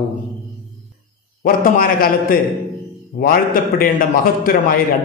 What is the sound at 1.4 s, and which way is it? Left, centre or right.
A man's voice, left.